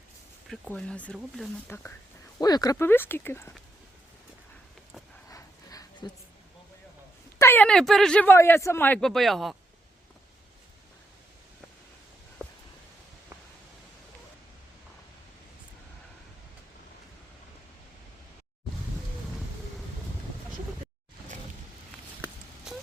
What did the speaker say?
Прикольно зроблено так. Ой, а крапиви скільки. Та я не переживаю, я сама як баба Яга.